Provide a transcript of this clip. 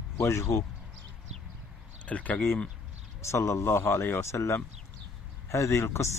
وجهه الكريم صلى الله عليه وسلم. هذه القصة.